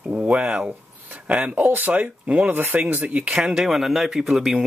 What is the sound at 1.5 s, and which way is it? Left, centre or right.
Speech, right.